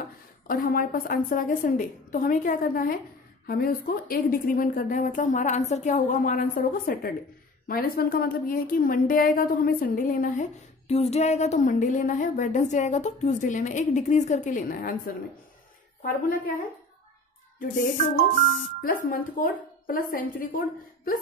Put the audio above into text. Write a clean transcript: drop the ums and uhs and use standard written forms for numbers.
और हमारे पास आंसर आ गया संडे। तो हमें क्या करना है, हमें उसको एक डिक्रीमेंट करना है, मतलब हमारा आंसर क्या होगा, हमारा आंसर होगा सैटरडे। -1 का मतलब ये है कि मंडे आएगा तो हमें संडे लेना है, ट्यूसडे आएगा तो मंडे लेना है, वेडनेसडे आएगा तो ट्यूसडे लेना है, एक डिक्रीज करके लेना है आंसर में। फार्मूला क्या है, जो डेट है वो plus month code plus century code plus।